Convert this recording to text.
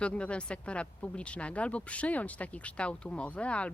Podmiotem sektora publicznego, albo przyjąć taki kształt umowy, albo